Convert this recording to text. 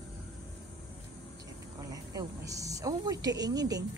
Oleh wis. Oh, wis dek ini, Ding.